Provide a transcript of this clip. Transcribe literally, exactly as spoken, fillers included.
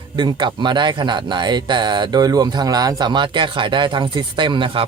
ดึงกลับมาได้ขนาดไหน แต่โดยรวมทางร้านสามารถแก้ไขได้ทั้ง system นะครับ